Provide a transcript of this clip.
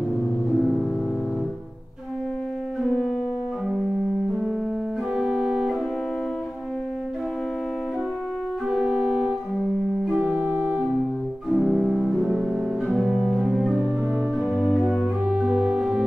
(no speech)